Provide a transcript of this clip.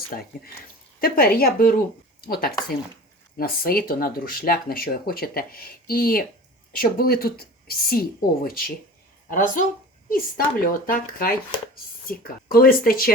Достатньо. Тепер я беру отак цим на сито, на друшляк, на що ви хочете. І щоб були тут всі овочі разом, і ставлю отак, хай стіка. Коли стече.